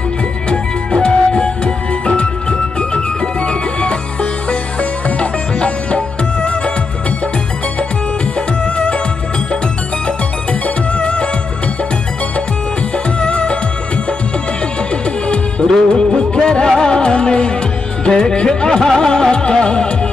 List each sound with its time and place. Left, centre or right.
0.5 s music: left
11.0 s music: left
13.2 s music: left
15.2 s music: left
18.0 s speech: centre
18.9 s music: centre